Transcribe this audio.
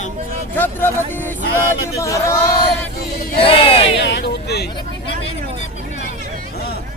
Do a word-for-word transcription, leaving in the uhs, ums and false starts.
छत्रपती शिवाजी महाराज की. होते.